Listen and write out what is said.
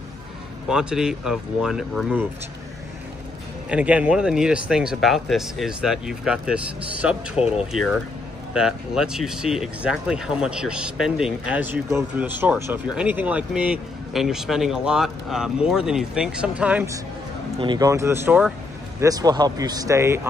Quantity of one removed. And again, one of the neatest things about this is that you've got this subtotal here that lets you see exactly how much you're spending as you go through the store. So if you're anything like me and you're spending a lot more than you think sometimes when you go into the store, this will help you stay